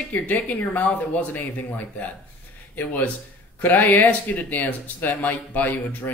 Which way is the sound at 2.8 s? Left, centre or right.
Left.